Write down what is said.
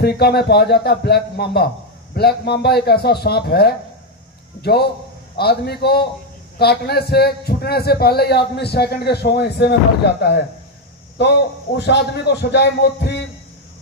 Africa में पाया जाता है black mamba. Black mamba एक ऐसा सांप है जो आदमी को काटने से, छूटने से पहले ही आदमी सेकंड के 100वें हिस्से में मर जाता है। तो उस आदमी को सजाए मौत थी।